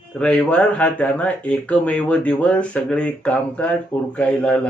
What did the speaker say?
रविवार हा त्यांना एकमेव दिवस सगळे कामकाज उरकायला.